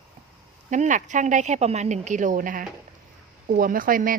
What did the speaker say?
น้ำหนักชั่งได้แค่ประมาณ 1 กิโลนะคะ กลัวไม่ค่อยแม่น